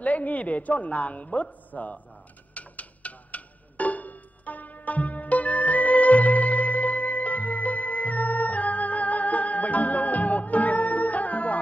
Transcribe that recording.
Lễ nghi để cho nàng bớt sợ. Bấy lâu một niềm khắc.